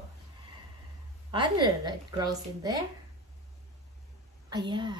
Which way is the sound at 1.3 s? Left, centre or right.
Centre.